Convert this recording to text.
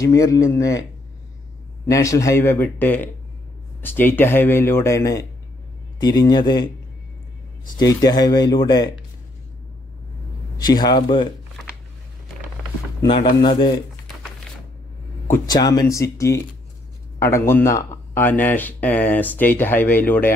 അജ്മീറിൽ നിന്ന് national highway വിട്ട് state ഹൈവേയിലൂടെയാണ് തിരിഞ്ഞത്. State ഹൈവേയിലൂടെ Shihab നടന്നത് കുച്ചാമൻ സിറ്റി അടങ്ങുന്ന ആ സ്റ്റേറ്റ് ഹൈവേയിലൂടെ.